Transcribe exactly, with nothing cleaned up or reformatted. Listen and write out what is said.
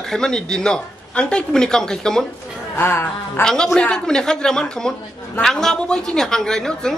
Khaimani din no ang tai kumuni kam khai kamon ang aboni tai kumuni hajira man khamon ang abo bai chini hangrai no.